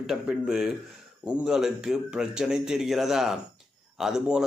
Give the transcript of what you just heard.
பின்பு உங்களுக்கு பிரச்சனை தீர்கிறதா? அதுபோல.